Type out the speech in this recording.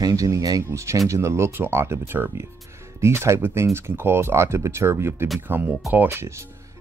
Changing the angles, changing the looks on Artur Beterbiev. These type of things can cause Artur Beterbiev to become more cautious.